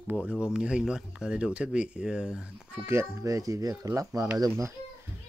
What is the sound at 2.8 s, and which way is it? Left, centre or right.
Speech, right.